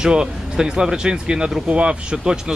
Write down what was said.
Що Станіслав Речинський надрукував, що точно.